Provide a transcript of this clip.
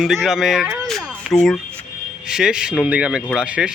নন্দীগ্রামের ট্যুর শেষ, নন্দীগ্রামে ঘোরা শেষ।